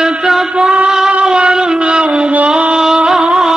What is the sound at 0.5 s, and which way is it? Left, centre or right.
Music, right.